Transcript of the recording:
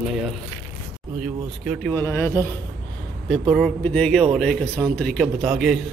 यार। तो जो वो सिक्योरिटी वाला आया था, पेपर वर्क भी दे गया और एक आसान तरीका बता के।